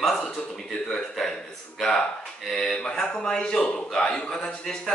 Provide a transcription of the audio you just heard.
まずちょっと見ていただきたいんですが、100枚以上とかいう形でした。